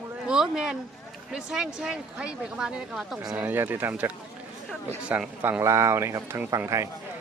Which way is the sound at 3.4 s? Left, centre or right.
Right.